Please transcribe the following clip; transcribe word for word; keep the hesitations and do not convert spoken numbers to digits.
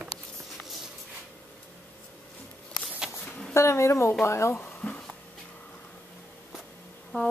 Then I made a mobile.